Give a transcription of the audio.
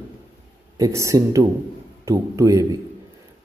X into 2, 2ab.